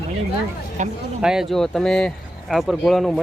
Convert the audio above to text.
અહીંયા જો તમે આ ઉપર ગોળાનું.